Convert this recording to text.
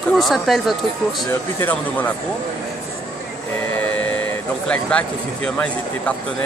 Comment s'appelle votre course? Le Critérium de Monaco. Et donc l'ACBAC, effectivement, ils étaient partenaires.